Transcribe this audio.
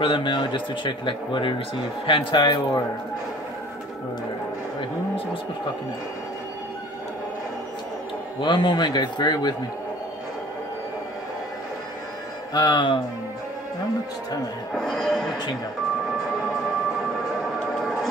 For the mail just to check like what I received, hentai or wait, who am I supposed to put cocking at? One moment, guys, bear with me. How much time I have? Oh, chinga.